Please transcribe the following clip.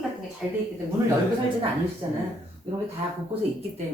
같은 게 잘 돼 있기 때문에 문을 열고 살지는 않으시잖아요. 이런 게 다 곳곳에 있기 때문에.